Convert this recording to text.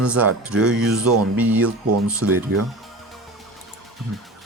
Arttırıyor. %10 bir yield bonusu veriyor.